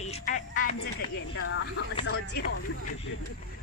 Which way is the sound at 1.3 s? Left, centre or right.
Left.